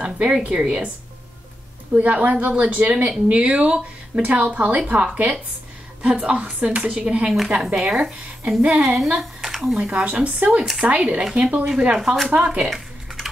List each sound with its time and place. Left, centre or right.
0.0 s a woman's voice: right
2.0 s a woman's voice: right; by 9.8 s centre
10.0 s a woman's voice: right
11.2 s speech: centre
12.6 s a sound: centre